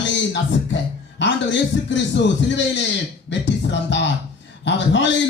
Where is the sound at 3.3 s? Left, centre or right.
Left.